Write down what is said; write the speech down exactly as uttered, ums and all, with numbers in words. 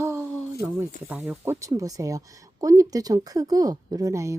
어, 너무 예쁘다. 요 꽃 좀 보세요. 꽃잎도 좀 크고 요런 아이.